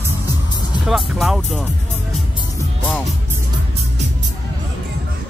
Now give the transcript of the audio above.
Look at that cloud though. Wow.